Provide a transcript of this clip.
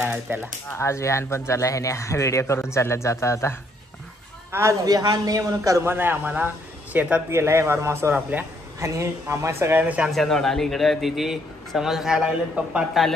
त्याला. आज विहान पण चाललाय, ह्याने व्हिडिओ करून चालल्यात जाता आता. आज विहान नाही म्हणून कर्म नाही आम्हाला. शेतात गेलाय फार्म हाऊसवर आपल्या आणि आम्हाला सगळ्यांना शांत शांत वाटायला. इकडे दीदी समोसा खायला लागले, पप्पा आता आले.